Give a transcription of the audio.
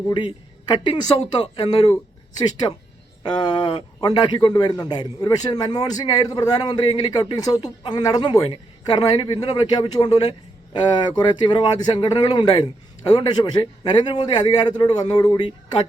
കൂടി cutting south എന്നൊരു system ഉണ്ടാക്കിക്കൊണ്ട് വരുന്നുണ്ടായിരുന്നു. ഒരുപക്ഷെ മൻമോഹൻ സിംഗ് ആയിരുന്നു പ്രധാനമന്ത്രിയെങ്കിൽ ഈ കട്ടിംഗ് സൗത്ത് അങ്ങ് നടന്നും പോയേനെ. കാരണം അതിന് പിന്തുണ പ്രഖ്യാപിച്ചുകൊണ്ടുപോലെ കുറേ തീവ്രവാദി സംഘടനകളും ഉണ്ടായിരുന്നു. അതുകൊണ്ട് പക്ഷേ നരേന്ദ്രമോദി അധികാരത്തിലോട്ട് വന്നതോടുകൂടി.